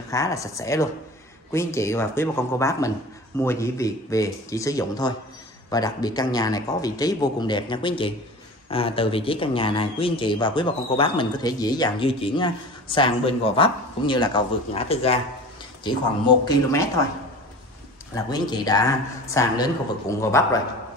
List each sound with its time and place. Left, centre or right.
0.1 s speech: centre
18.1 s speech: centre